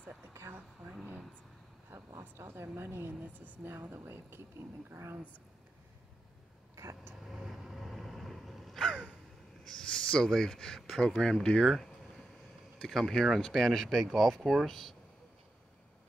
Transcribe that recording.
That the Californians have lost all their money, and this is now the way of keeping the grounds cut. So they've programmed deer to come here on Spanish Bay Golf Course.